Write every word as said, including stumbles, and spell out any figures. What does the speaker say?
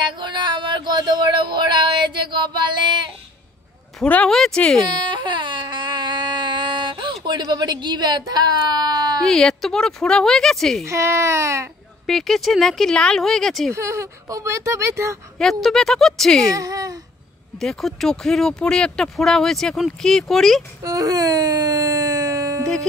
এখন আমার কত বড় ফোড়া হয়েছে কপালে। ফোড়া হয়েছে? ওরে বাবারে কি ব্যথা! এই এত বড় ফোড়া হয়ে গেছে? হ্যাঁ। পেকেছে নাকি লাল হয়ে গেছে? ও ব্যথা ব্যথা, এত ব্যথা করছে। দেখো চোখের ওপরে একটা ফোড়া হয়েছে, এখন কি করি দেখি।